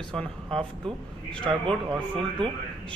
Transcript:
On half to starboard or full to.